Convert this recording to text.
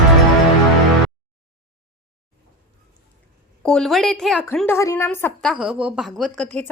कोलवड येथे अखंड हरिनाम सप्ताह व भागवत कथेचा.